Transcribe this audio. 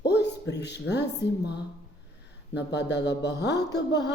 Ось прийшла зима, нападала багато-багато.